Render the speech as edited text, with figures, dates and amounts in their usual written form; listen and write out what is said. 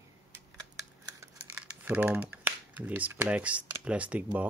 from this plastic box.